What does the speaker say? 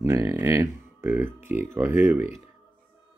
Niin, pyyhkiikö hyvin?